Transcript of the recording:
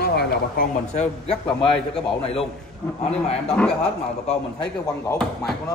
Là bà con mình sẽ rất là mê cho cái bộ này luôn. Đó, nếu mà em đóng ra hết mà bà con mình thấy cái quăng gỗ mộc mạc của nó.